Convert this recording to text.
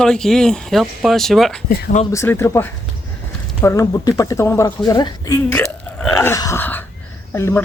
ಐಕಿ ಯಪ್ಪ ಶಿವ ಅನ್ನೋದು ಬಿಸಿಲು ಐತ್ರಪ್ಪ. ಅವ್ರನ್ನ ಬುಟ್ಟಿ ಪಟ್ಟಿ ತೊಗೊಂಡು ಬರಕ್ಕೆ ಹೋಗ್ಯಾರ ಈಗ. ಅಲ್ಲಿ.